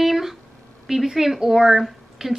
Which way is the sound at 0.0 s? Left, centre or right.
Centre.